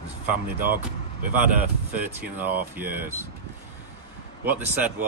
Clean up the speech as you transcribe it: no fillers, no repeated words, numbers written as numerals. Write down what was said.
It's a family dog. We've had her 13 and a half years. What they said